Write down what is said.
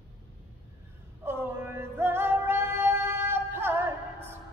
O'er the ramparts.